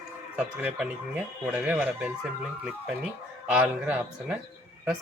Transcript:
Subscribe பண்ணிக்கோங்க. கூடவே வர பெல் சிம்பிளையும் கிளிக் பண்ணி ஆளுங்கிற ஆப்ஷனை ப்ரெஸ்.